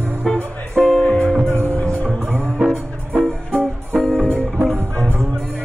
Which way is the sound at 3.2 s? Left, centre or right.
Centre.